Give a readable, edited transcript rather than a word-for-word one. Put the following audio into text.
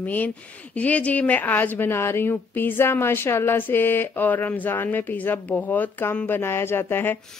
ये जी मैं आज बना रही हूँ पिज़्ज़ा माशाल्लाह से, और रमज़ान में पिज़्ज़ा बहुत कम बनाया जाता है।